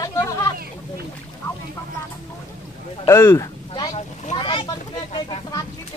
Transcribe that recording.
Ừ.